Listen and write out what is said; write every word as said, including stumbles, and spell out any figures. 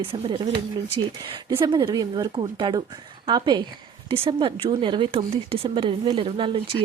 December ఇరవై రెండు నుంచి డిసెంబర్ ఇరవై ఎనిమిది వరకు ఉంటాడు. ఆపై డిసెంబర్ జూన్ ఇరవై తొమ్మిది డిసెంబర్ రెండు వేల ఇరవై నాలుగు నుంచి.